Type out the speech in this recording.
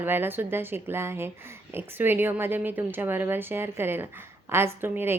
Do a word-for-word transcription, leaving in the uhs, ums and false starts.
चालवायलासुद्धा शिकला आहे. नेक्स्ट व्हिडिओमध्ये मी तुमच्याबरोबर शेअर करेल. आज तुम्ही.